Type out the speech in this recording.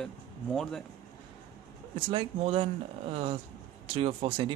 More than, it's like more than 3 or 4 centimeters.